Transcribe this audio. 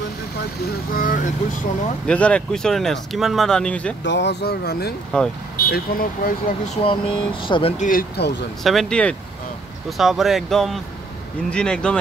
25, 2021 চনৰ। 2021ৰ NS। কিমান মান ৰানিং হৈছে? 10,000 ৰানিং। এইখনৰ প্ৰাইচ ৰাখিছোঁ আমি 78,000। 78। তো চাব পাৰে, একদম ইঞ্জিন একদম।